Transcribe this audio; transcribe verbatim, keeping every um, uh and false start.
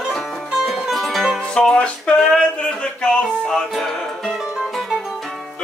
Só as pedras da calçada.